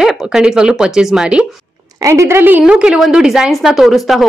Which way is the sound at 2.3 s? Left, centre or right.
Right.